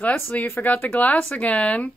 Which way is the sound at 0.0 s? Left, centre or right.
Left.